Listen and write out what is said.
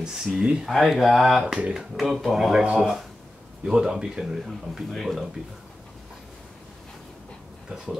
See. I got. Okay. Good boy. Relax first. You hold the armpit, can already. Armpit, you hold the armpit. Just hold the